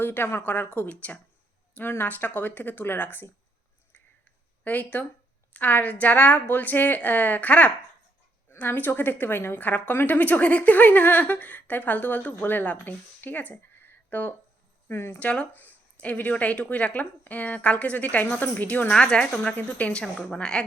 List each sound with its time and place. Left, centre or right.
0.0 s a woman's voice: left
4.6 s a woman's voice: left
15.2 s speech: centre